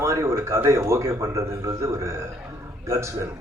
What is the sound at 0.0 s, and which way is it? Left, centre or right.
A man's voice, right.